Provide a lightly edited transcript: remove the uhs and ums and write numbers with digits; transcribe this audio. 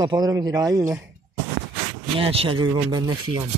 A padra, mint ráülne. Nyers erő van benne, fiam.